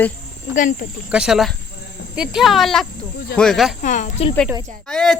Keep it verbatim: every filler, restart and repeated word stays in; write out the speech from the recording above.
गणपती. कशाला? ते ठेवावा लागतो. होय का? हा, चूल पेटवायच्या आधी. ए.